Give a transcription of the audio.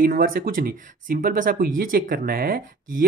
Inverse है, कुछ नहीं। सिंपल बस आपको ये चेक करना है कि ये।